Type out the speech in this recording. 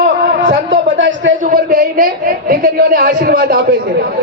સંતો બધા સ્ટેજ ઉપર બેહીને દીકરીઓને આશીર્વાદ આપે છે.